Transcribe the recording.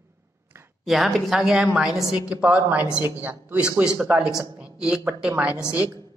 यहाँ पे लिखा गया है -1 के पावर -1000, तो इसको इस प्रकार लिख सकते हैं 1 बट्टे -1।